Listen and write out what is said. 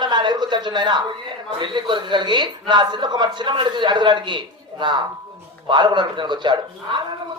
నా దగ్గరకు వచ్చాడు ఆయన. పెళ్లి కోరిక కలిగి నా చిన్న కుమార్ చిన్న అడగడానికి నా పాల్గొనడానికి వచ్చాడు.